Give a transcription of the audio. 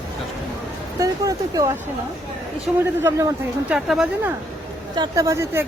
তারপরে তো কেউ আসে না। এই সময়টা তো জমজমাট থাকে। এখন 4টা বাজে না, 4টা বাজে তো।